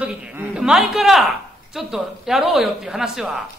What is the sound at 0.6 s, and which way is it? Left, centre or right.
A woman's voice, centre.